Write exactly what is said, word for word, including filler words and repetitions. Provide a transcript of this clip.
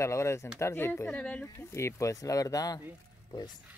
A la hora de sentarse y pues, y pues la verdad, pues.